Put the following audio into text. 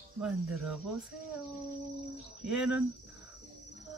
만들어 보세요. 얘는.